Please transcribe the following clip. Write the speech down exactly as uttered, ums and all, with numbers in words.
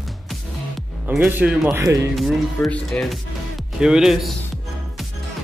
I'm gonna show you my room first, and here it is.